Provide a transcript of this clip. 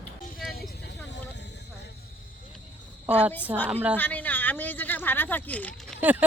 ও আচ্ছা, আমরা জানি না, আমি এই জায়গায় ভাড়া থাকি।